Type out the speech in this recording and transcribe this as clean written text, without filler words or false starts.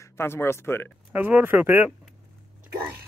Find somewhere else to put it. How's the water feel, Pip? Good.